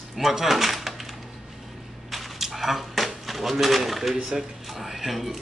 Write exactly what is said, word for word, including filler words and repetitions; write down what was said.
What time? Huh? One minute and thirty seconds. All right, here we go.